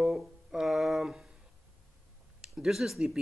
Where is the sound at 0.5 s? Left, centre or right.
Centre.